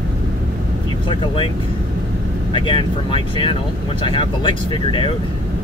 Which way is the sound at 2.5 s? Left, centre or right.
Left.